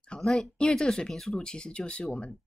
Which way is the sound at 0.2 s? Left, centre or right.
Centre.